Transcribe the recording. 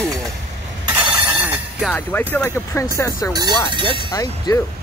Cool. Oh my God, do I feel like a princess or what? Yes, I do.